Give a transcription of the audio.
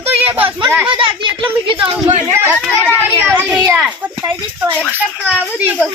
તો એ બસમાં મજા આવતી એટલે મેં કીધું. યાર.